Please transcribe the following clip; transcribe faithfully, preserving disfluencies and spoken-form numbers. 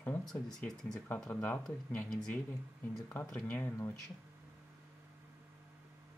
Функция. Здесь есть индикатор даты, дня недели, индикатор дня и ночи.